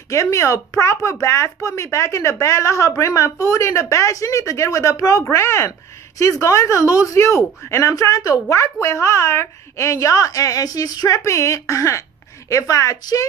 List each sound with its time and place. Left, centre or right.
0.1 s speech: left
8.8 s speech: left